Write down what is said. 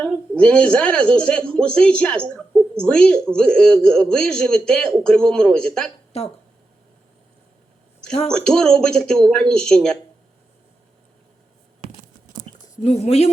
Не зараз, усе час. Ви живете у Кривому Розі, так? Так. Так. Хто робить активування щенят? Ну, в моєму.